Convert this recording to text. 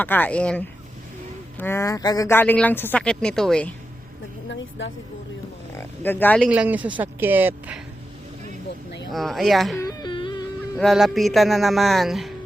Kumakain. Ah, kagagaling lang sa sakit nito eh. Nangisda siguro yung mga Gagaling lang niya sa sakit. Bot na yun. Oh, ayan. Lalapitan na naman.